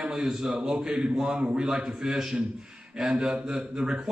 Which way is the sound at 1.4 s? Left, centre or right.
Right.